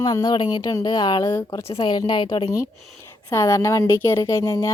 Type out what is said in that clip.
വന്നു തുടങ്ങിയിട്ടുണ്ട്. ആൾ കുറച്ച് സൈലന്റ് ആയി തുടങ്ങി. സാധാരണ വണ്ടി കയറി കഴിഞ്ഞ് കഴിഞ്ഞാൽ.